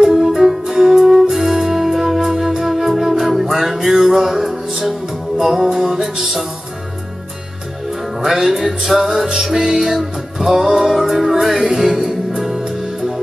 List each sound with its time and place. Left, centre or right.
0.0 s music: centre
8.2 s music: centre